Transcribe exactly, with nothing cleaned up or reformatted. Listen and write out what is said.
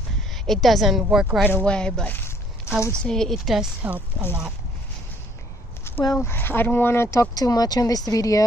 It doesn't work right away, but I would say it does help a lot. Well, I don't wanna talk too much on this video.